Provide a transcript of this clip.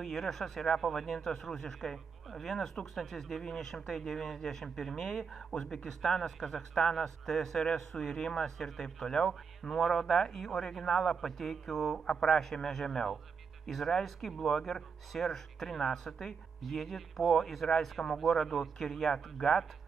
Įrašas yra pavadintas rusiškai 1991 Uzbekistanas, Kazachstanas, TSRS suirimas ir taip toliau. Nuorodą į originalą pateikiu aprašyme žemiau. Израильский блогер Серж 13 едет по израильскому городу Кирьят-Гат.